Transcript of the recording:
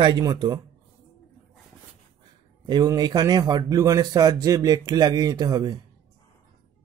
Size মতো, এবং এখানে হট গ্লু গানের সাহায্যে ব্লেডটি লাগিয়ে নিতে হবে।